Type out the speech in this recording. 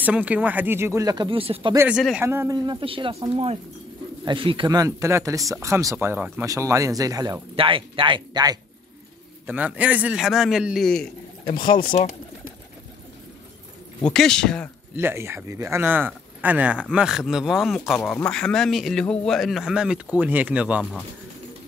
ممكن واحد يجي يقول لك أبو يوسف طب اعزل الحمام اللي ما فيش لها صماي. هاي في كمان ثلاثة لسه، خمسة طايرات ما شاء الله علينا زي الحلاوة. دعي دعي دعي. تمام، اعزل الحمام يلي مخلصة وكشها. لا يا حبيبي، أنا ماخذ نظام وقرار مع حمامي اللي هو انه حمامي تكون هيك نظامها.